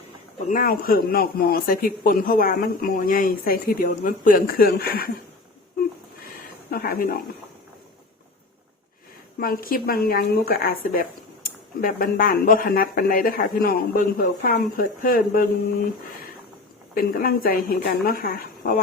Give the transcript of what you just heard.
บักนาวเพิ่มนอกหม้อใส่พริกป่นเพราะว่ามันหม้อใหญ่ใส่ทีเดียวมันเปลืองเครื่องค่ะ เนาะค่ะพี่น้อง บางคลิปบางอย่างหนูก็อาจจะแบบบ้านๆบ่ถนัดปานใดเด้อค่ะพี่น้องเบิ่งเพื่อความเพลิดเพลินเบิ่ง เป็นกำลังใจให้กันเนาะค่ะเพราะว่า